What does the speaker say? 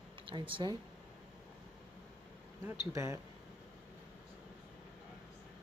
I'd say. Not too bad.